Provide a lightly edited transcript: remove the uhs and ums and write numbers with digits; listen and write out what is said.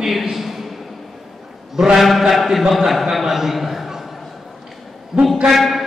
Berangkat di Mekah ke Madinah. Bukan.